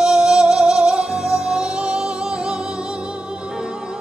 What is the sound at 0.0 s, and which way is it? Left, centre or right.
Music, centre.